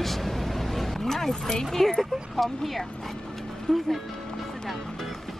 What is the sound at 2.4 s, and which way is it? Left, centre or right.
Speech, centre.